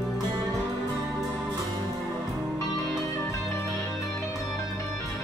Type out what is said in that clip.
(no speech)